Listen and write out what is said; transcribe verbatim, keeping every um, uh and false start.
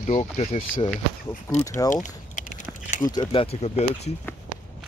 Dog that is uh, of good health, good athletic ability.